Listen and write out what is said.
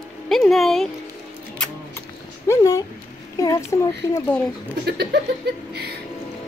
Midnight. Midnight. Here, have some more peanut butter.